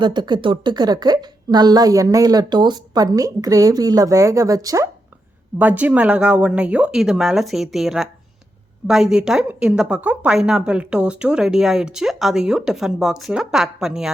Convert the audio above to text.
அதுக்கு தொட்டுக்கிறதுக்கு நல்லா எண்ணெயில் டோஸ்ட் பண்ணி கிரேவியில் வேக வச்ச பஜ்ஜி மிளகா ஒன்றையும் இது மேலே சேர்த்திடுறேன். By the time இந்த பக்கம் பைனாப்பிள் டோஸ்ட்டும் ரெடி ஆயிடுச்சு. அதையும் டிஃபன் பாக்ஸில் பேக் பண்ணியாச்சு.